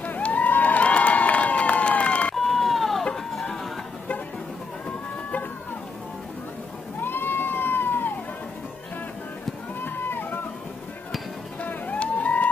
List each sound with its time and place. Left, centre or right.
0.0 s a sound: left
0.5 s crowd: left
2.3 s a sound: centre
7.0 s cat: left
9.8 s music: left
11.6 s music: left